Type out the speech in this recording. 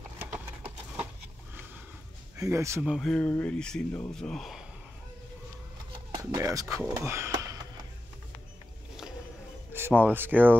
I got some up here, already seen those though. So that's cool. Smaller scale.